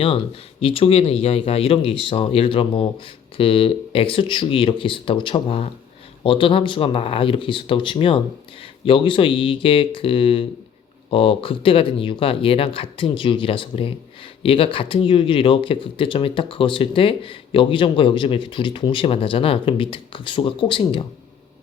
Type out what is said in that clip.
이쪽에는 이 아이가 이런 게 있어. 예를 들어 뭐 그 X축이 이렇게 있었다고 쳐봐. 어떤 함수가 막 이렇게 있었다고 치면 여기서 이게 극대가 된 이유가 얘랑 같은 기울기라서 그래. 얘가 같은 기울기를 이렇게 극대점에 딱 그었을 때 여기 점과 여기 점이 이렇게 둘이 동시에 만나잖아. 그럼 밑에 극소가 꼭 생겨.